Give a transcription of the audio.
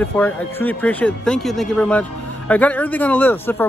For it. I truly appreciate it. Thank you very much. I got everything on the list so far.